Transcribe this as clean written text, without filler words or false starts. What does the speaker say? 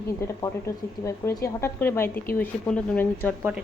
কিন্তু এটা পটেটো 65 করেছি। হঠাৎ করে বাড়িতে কেউ এসে পড়লো, তোমরা কিন্তু চটপট।